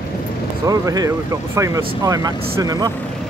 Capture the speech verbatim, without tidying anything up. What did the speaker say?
So over here we've got the famous IMAX cinema.